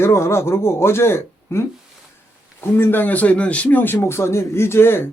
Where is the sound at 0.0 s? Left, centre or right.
Left.